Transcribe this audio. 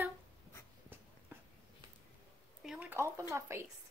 You're like all up in my face.